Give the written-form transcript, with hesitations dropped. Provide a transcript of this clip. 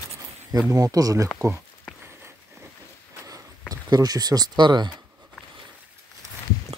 Я думал, тоже легко. Тут, короче, все старое.